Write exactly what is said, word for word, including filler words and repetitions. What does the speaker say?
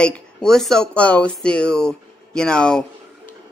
Like, we're so close to, you know,